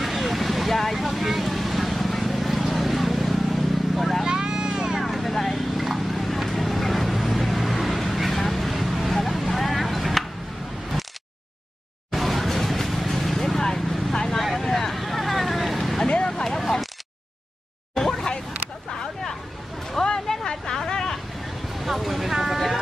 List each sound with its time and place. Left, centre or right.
0.0 s vehicle: centre
4.2 s vehicle: centre
5.0 s vehicle: centre
12.1 s music: centre
13.6 s vehicle: centre
14.3 s vehicle: centre
17.9 s a sound: centre
20.1 s a sound: centre
21.7 s a sound: centre